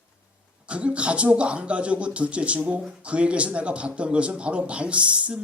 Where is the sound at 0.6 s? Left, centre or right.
Right.